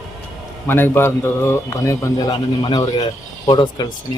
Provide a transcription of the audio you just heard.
ಮನೆಗೆ ಬಂದರು, ಮನೆಗೆ ಬಂದಿಲ್ಲ ಅಂದರೆ ನಿಮ್ಮ ಮನೆಯವ್ರಿಗೆ ಫೋಟೋಸ್ ಕಳಿಸ್ತೀನಿ.